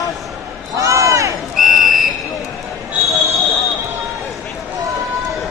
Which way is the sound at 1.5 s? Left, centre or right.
Centre.